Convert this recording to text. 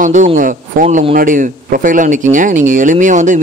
வந்து உங்கள் ஃபோனில் முன்னாடி ப்ரொஃபைலாக நிற்கிங்க. நீங்கள் எளிமையாக வந்து.